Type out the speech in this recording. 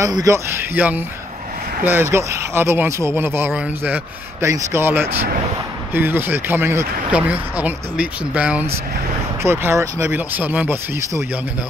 We've got young players, got other ones for one of our own there, Dane Scarlett, who looks like coming on leaps and bounds. Troy Parrott, maybe not so known, but he's still young enough.